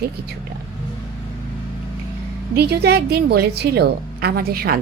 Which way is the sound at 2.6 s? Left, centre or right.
Right.